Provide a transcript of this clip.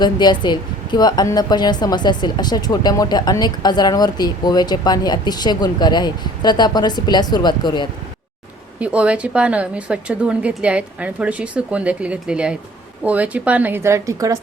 दुर्गंधी असेल किंवा अन्नपचन समस्या असेल, अशा छोट्या मोठ्या अनेक आजारांवरती ओव्याचे पान हे अतिशय गुणकारी आहे. तर आता आपण रेसिपीला सुरुवात करूयात. ही ओव्याची पानं मी स्वच्छ धुवून घेतली आहेत आणि थोडीशी सुकवून देखील घेतलेली आहेत. ओव्याची पानं ही जरा तिखट.